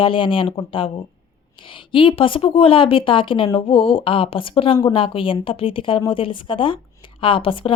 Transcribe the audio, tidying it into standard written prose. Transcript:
అని అనుకుంటావు. ఈ పసుపు గులాబీ తాకిన నువ్వు ఆ పసుపు రంగు నాకు ఎంత ప్రీతికరమో తెలుసు కదా. ఆ పసుపు.